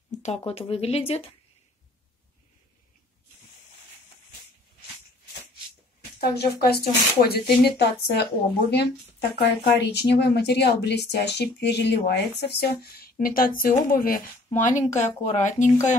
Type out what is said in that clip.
Вот так вот выглядит. Также в костюм входит имитация обуви. Такая коричневая, материал блестящий, переливается все. Имитация обуви маленькая, аккуратненькая.